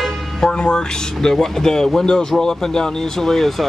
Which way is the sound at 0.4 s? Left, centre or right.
Left.